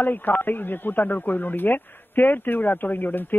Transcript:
காலை இந்த கூத்தாண்டவர் கோயிலுடைய தேர் திருவிழா தொடங்கியுடன்.